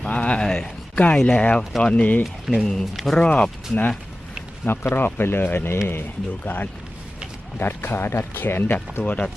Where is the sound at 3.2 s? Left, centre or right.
Left.